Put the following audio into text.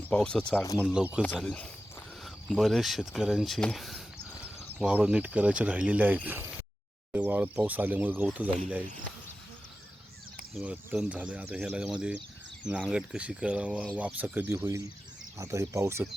पावसाचं आगमन लवकर झाले. बरेच शेतकऱ्यांचे वावरं नीट करायचे राहिलेले आहेत. वावरात पाऊस आल्यामुळे गवतं झालेले आहेत, तण झाले. आता ह्याला मध्ये नांगरट कशी करावा, वापसा कधी होईल? आता हे पावसात.